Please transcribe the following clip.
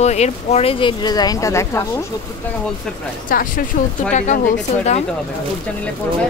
এরপরে যে ডিজাইনটা দেখাবো 470 টাকা হোলসেল প্রাইস। 470 টাকা হোলসেল দাম। খুচরা নিলে পড়বে।